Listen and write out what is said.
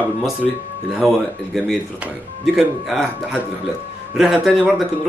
المصري الهواء الجميل في القاهرة. دي كان أحد الرحلات. الرحلة الثانية برضه كنا.